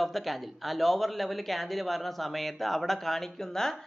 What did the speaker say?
Of the candle. ആ lower level candle വരുന്ന സമയത്ത് അവിടെ കാണിക്കുന്ന